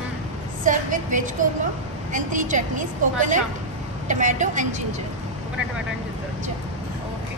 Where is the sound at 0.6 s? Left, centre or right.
Right.